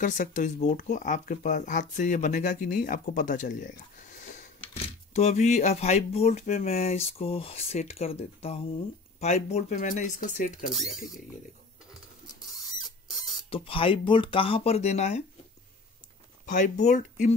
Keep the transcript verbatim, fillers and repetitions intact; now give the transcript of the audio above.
कर सकते हो इस बोर्ड को, आपके पास हाथ से ये बनेगा कि नहीं आपको पता चल जाएगा। तो अभी फाइव वोल्ट पे मैं इसको सेट कर देता हूँ। फाइव वोल्ट पे मैंने इसका सेट कर दिया, ठीक है। ये देखो, तो फाइव वोल्ट कहाँ पर देना है, फाइव वोल्ट।